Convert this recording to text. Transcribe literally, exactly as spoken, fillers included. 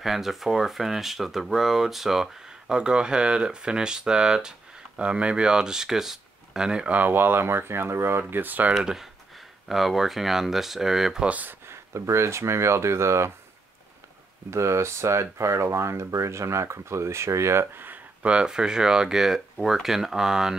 Panzer four finished of the road, so I'll go ahead and finish that. Uh, maybe I'll just get any uh, while I'm working on the road, get started uh, working on this area plus the bridge. Maybe I'll do the the side part along the bridge. I'm not completely sure yet, but for sure I'll get working on.